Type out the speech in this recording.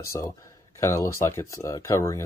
So kind of looks like it's covering.